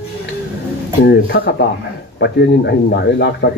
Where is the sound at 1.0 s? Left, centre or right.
Left.